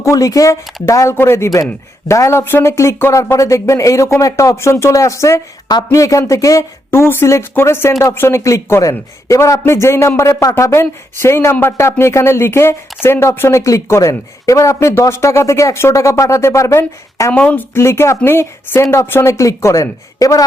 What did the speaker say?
লিখে ডায়াল করে দিবেন। ডায়াল অপশনে ক্লিক করার পরে দেখবেন এইরকম একটা অপশন চলে আসছে। আপনি এখান থেকে টু সিলেক্ট করে সেন্ড অপশনে ক্লিক করেন। এবার আপনি যেই নাম্বারে পাঠাবেন সেই নাম্বারটা আপনি এখানে লিখে সেন্ড অপশনে ক্লিক করেন। এবার আপনি 10 টাকা থেকে 100 টাকা পাঠাতে পারবেন। অ্যামাউন্ট লিখে আপনি সেন্ড অপশনে ক্লিক করেন। এবার।